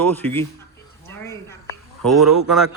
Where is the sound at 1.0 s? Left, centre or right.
Centre.